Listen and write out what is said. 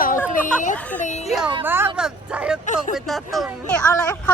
กรี๊ดกรี๊ด เดี่ยวมากแบบใจตกเป็นตาตุ่มเอาอะไร